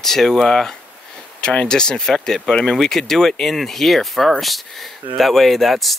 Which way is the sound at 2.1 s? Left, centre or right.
Centre.